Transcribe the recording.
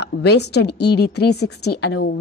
Wasted ED 360 అనే.